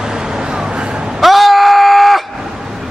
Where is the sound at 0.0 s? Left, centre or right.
Right.